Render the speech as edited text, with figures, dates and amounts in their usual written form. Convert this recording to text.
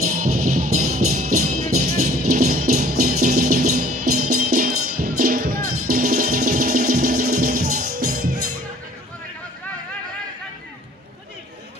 (no speech)